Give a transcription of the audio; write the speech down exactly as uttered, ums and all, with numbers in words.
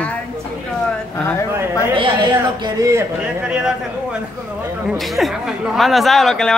Chicos. Ella, ella no quería, pero ella quería darse lujo con nosotros. Más no sabe lo que le va.